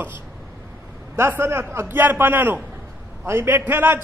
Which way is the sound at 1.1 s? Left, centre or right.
Right.